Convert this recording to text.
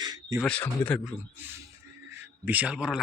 এবার সামনে থাকবো, বিশাল বড়।